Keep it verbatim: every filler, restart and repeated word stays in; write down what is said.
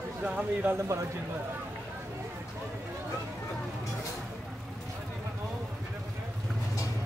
امیر نمبر۔